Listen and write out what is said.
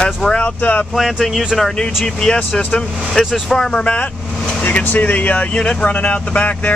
As we're out planting using our new GPS system, this is Farmer Matt. You can see the unit running out the back there.